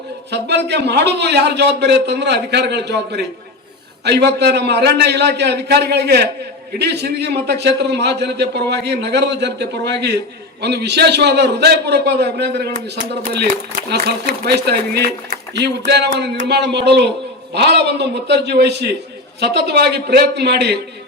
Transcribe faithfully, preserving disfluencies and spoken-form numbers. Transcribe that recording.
ಸದ್ಬಳಕೆ ಮಾಡೋದು ಯಾರ ಜವಾಬ್ದಾರಿ ಅಂತಂದ್ರೆ ಅಧಿಕಾರಿಗಳ ಜವಾಬ್ದಾರಿ. ಇವತ್ತ ನಮ್ಮ ಅರಣ್ಯ ಇಲಾಖೆ ಅಧಿಕಾರಿಗಳಿಗೆ ಇಡೀ ಸಿಂದಗಿ ಮತಕ್ಷೇತ್ರದ ಮಹಾಜನತೆ ಪರವಾಗಿ, ನಗರದ ಜನತೆ ಪರವಾಗಿ ಒಂದು ವಿಶೇಷವಾದ ಹೃದಯಪೂರ್ವಕವಾದ ಅಭಿನಂದನೆಗಳನ್ನು ಈ ಸಂದರ್ಭದಲ್ಲಿ ನಾನು ಸಲ್ಲಿಸಲಿಕ್ಕೆ ಬಯಸ್ತಾ ಇದ್ದೀನಿ. ಈ ಉದ್ಯಾನವನ ನಿರ್ಮಾಣ ಮಾಡಲು ಬಹಳ ಒಂದು ಮುತುವರ್ಜಿ ವಹಿಸಿ ಸತತವಾಗಿ ಪ್ರಯತ್ನ ಮಾಡಿ.